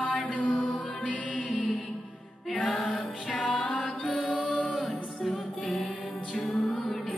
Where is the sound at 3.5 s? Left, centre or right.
Left.